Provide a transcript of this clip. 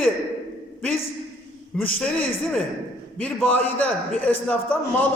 Biz müşteriyiz, değil mi? Bir bayiden, bir esnaftan mal